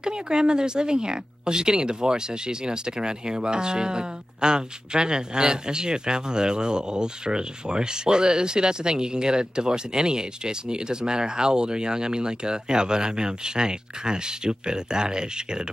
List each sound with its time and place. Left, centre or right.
0.0 s speech: right